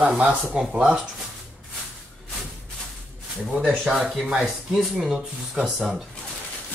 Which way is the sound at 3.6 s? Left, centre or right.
Centre.